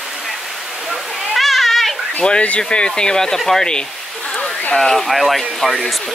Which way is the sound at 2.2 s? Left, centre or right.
Left.